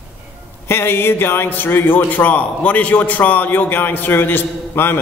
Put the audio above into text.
How are you going through your trial? What is your trial you're going through at this moment?